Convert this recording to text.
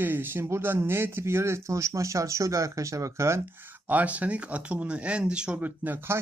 Şimdi burada N tipi yarı iletken oluşma şartı şöyle arkadaşlar bakın. Arsenik atomunun en dış orbitinde kaç